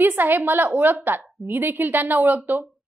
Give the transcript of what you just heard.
साहेब मला ओळखतात, मी देखील त्यांना ओळखतो.